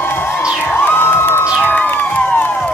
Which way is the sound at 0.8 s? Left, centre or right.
Left.